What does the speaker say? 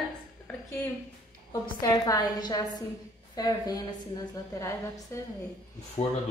Na hora que observar ele já assim fervendo assim nas laterais, dá pra você ver. O forno.